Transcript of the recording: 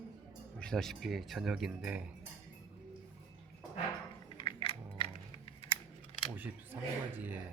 보시다시피 저녁인데 53가지의.